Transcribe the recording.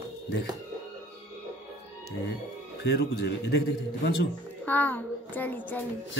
देख, ये फिर रुक जाए। ये देख देख देख दीपांशु। हाँ चली चली।